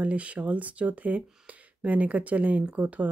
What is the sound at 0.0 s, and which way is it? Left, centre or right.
Speech, right.